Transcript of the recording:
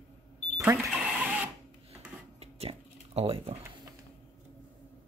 Print. Get a label.